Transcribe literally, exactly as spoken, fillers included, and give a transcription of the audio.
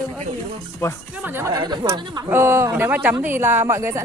Ờ, nếu mà chấm thì là mọi người sẽ.